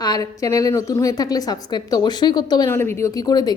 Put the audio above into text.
আর চ্যানেলে নতুন হয়ে থাকলে সাবস্ক্রাইব তো অবশ্যই করতে হবে, নাহলে ভিডিও কী করে দেখবে।